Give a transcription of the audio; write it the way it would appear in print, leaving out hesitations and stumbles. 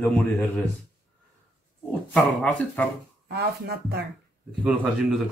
مولاي هراس والطر، عرفتي الطر؟ عرفنا الطر. كيكونوا خارجين منو.